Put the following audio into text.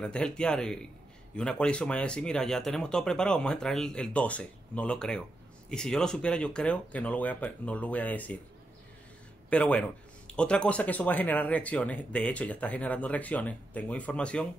Del Tiare y una coalición me vaya a decir, mira, ya tenemos todo preparado, vamos a entrar el 12. No lo creo. Y si yo lo supiera, yo creo que no lo voy a decir. Pero bueno, otra cosa que eso va a generar reacciones, de hecho ya está generando reacciones, tengo información.